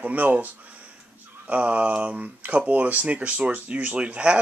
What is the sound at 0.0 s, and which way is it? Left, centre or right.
Speech, right.